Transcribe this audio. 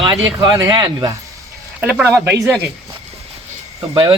આજે ખાવા નહીં આયા બા. એટલે પણ અમારા ભાઈ છે કે? તો ભાઈ.